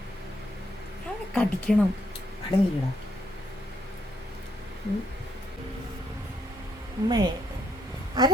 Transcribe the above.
അവനെ കടിക്കണം. അടങ്ങിയില്ലടാ. അമ്മേ.